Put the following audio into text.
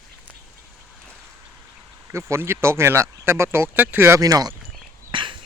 คือฝนจิตกเนี่ยละแต่บ่ตกจักเทือพี่น้อง